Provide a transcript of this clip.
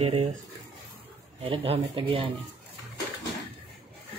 Serious. Dili daw may tagiyan.